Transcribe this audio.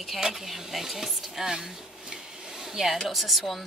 UK, if you haven't noticed. Yeah, lots of swan